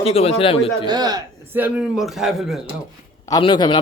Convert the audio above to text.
কি করবেন সেটা আমি করছি। হ্যাঁ, চেয়ারম্যান মেম্বার খায় ফেলবে, নাও। আপনিও খাবেন।